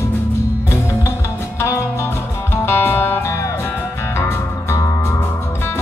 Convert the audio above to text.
(no speech)